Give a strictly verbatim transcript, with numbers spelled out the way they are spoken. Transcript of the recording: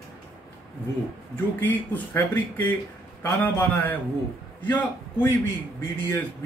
वो जो कि उस फैब्रिक के ताना बाना है वो, या कोई भी B D S.